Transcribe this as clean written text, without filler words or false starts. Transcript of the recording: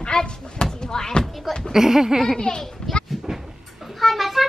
Actually pretty high. You've got Hi, my.